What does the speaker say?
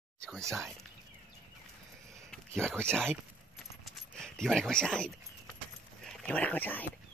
Let's go inside. You want to go inside? Do you want to go inside? Do you want to go inside?